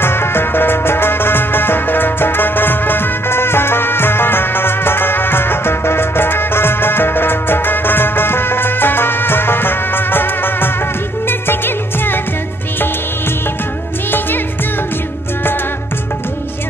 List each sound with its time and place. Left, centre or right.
0.0 s music: left